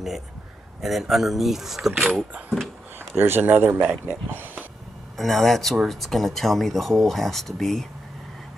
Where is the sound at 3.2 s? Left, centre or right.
Right.